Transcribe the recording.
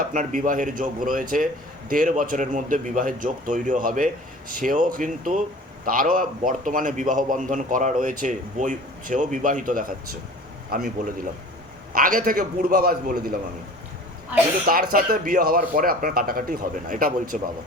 আপনার বিবাহের যোগ রয়েছে, 1.5 বছরের মধ্যে বিবাহের যোগ তৈরি হবে। সেও কিন্তু তারও বর্তমানে বিবাহ বন্ধন করা রয়েছে, বই সেও বিবাহিত দেখাচ্ছে। আমি বলে দিলাম, আগে থেকে পূর্বাভাস বলে দিলাম আমি। কিন্তু তার সাথে বিয়ে হওয়ার পরে আপনার কাটাকাটি হবে না, এটা বলছে বাবা।